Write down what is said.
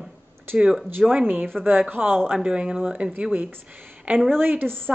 To join me for the call I'm doing in a few weeks and really